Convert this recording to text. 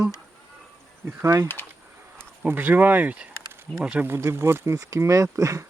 І хай обживають. Може, буде бортницький мед.